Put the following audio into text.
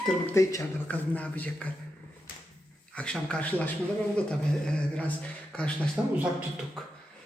Tırmık da içeride, bakalım ne yapacaklar. Akşam karşılaşmalar oldu tabii. Biraz karşılaşmadan uzak tuttuk.